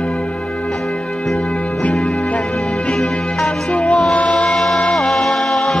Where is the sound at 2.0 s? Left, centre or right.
Left.